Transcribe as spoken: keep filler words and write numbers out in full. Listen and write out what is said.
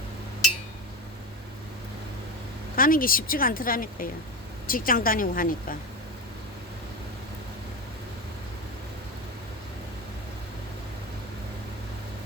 가는 게 쉽지가 않더라니까요. 직장 다니고 하니까.